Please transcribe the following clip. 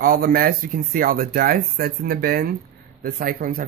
All the mess, you can see all the dust that's in the bin. The cyclones have